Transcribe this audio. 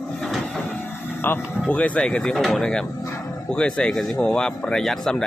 เอาผู้เคยใส่ก็สิฮู้นะครับ ผู้เคยใส่ก็สิฮู้ว่าประหยัดส่ำใด